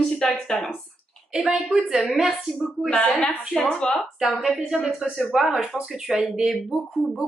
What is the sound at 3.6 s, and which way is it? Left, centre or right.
Speech, centre.